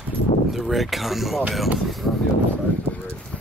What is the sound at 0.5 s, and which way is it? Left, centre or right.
Speech, centre.